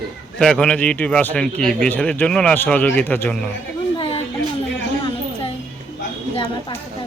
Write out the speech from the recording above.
তো এখন এই যে ইউটিউবে আসলেন কি বিয়ে শাদীর জন্য না সহযোগিতার জন্য? এখন ভাইয়া একটা মনের মতো মানুষ চাই যে আমার পাশে থাকবে।